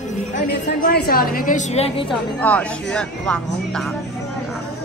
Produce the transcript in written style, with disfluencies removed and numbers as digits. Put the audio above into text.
来里面参观一下，里面可以许愿，可以找名。哦，许愿网红打卡。